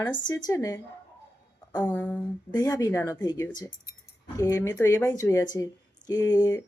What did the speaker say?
માણસ જે છે ને દયા વિનાનો થઈ ગયો છે કે મેં તો એવાય જોયા છે કે.